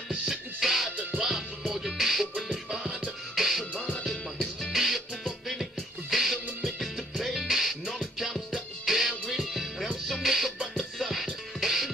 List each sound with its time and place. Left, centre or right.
0.1 s music: centre
3.7 s music: left
4.0 s music: centre
4.7 s music: centre